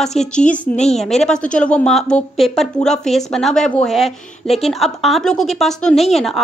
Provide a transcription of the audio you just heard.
ये चीज़ नहीं है। मेरे पास तो चलो वो पेपर पूरा फेस बना हुआ है वो है, लेकिन अब आप लोगों के पास तो नहीं है ना।